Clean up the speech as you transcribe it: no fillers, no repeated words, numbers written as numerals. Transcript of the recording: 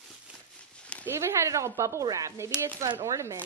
They even had it all bubble wrap. Maybe it's an ornament.